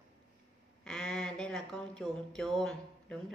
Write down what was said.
À, đây là con chuồn chuồn, đúng.